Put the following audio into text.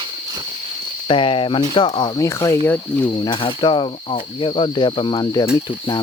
แต่มันก็ออกไม่ค่อยเยอะอยู่นะครับ ก็ออกเยอะก็เดือนประมาณเดือนมิถุนา